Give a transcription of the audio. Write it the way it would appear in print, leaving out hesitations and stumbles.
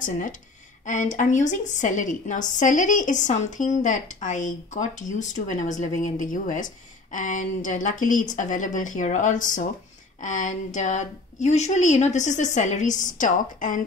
In it. And I'm using celery. Now celery is something that I got used to when I was living in the US, and luckily it's available here also. And usually, you know, this is the celery stalk, and